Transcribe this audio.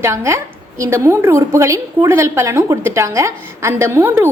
இந்த மூன்று உறுப்புகளின் கூடுதல் பலனும் கொடுத்துட்டாங்க. அந்த மூன்று